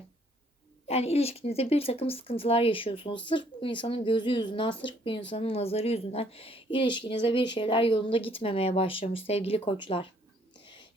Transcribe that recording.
Yani ilişkinizde bir takım sıkıntılar yaşıyorsunuz. Sırf bu insanın gözü yüzünden, sırf bu insanın nazarı yüzünden ilişkinizde bir şeyler yolunda gitmemeye başlamış sevgili koçlar.